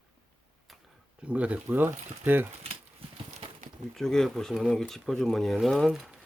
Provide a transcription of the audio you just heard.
준비가 됐고요. 뒷팩 위쪽에 보시면은 여기 지퍼 주머니에는